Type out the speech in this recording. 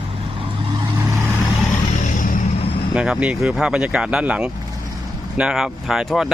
นะครับนี่คือภาพบรรยากาศด้านหลัง นะครับ ถ่ายทอด